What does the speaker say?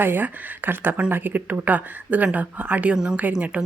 കലത്തപ്പം ഉണ്ടാക്കി കിട്ടും കേട്ടോ. ഇത് കണ്ടോ, അടിയൊന്നും കരിഞ്ഞിട്ടൊന്നും.